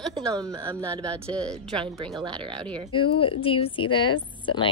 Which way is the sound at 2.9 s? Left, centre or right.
Centre.